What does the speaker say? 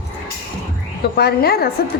இப்போ பாருங்கள், ரசத்துக்கு.